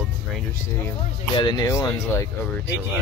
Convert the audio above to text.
Ranger Stadium. Yeah, the new one's like over to the left.